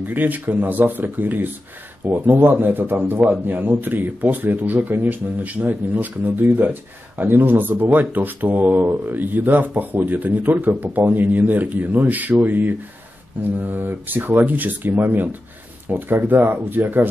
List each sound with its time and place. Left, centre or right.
0.1 s speech: right